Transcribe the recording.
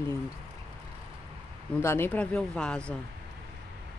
Lindo. Não dá nem pra ver o vaso, ó.